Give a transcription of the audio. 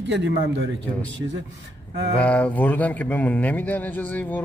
گلیم هم داره که روش چیزه. و ورودم که بهمون نمی‌دن اجازه.